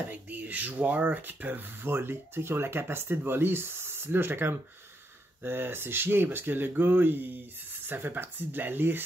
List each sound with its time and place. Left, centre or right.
0.1 s speech: right